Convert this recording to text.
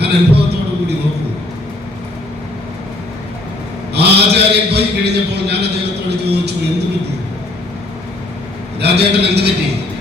ഞാൻ അത്ഭുതത്തോടു കൂടി നോക്കുന്നു. ആ ആചാര്യൻ പോയി കഴിഞ്ഞപ്പോൾ ഞാൻ അദ്ദേഹത്തോട് ചോദിച്ചു, എന്തു പറ്റി രാജേട്ടൻ, എന്ത് പറ്റി?